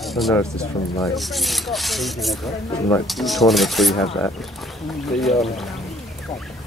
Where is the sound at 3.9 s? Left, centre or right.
Left.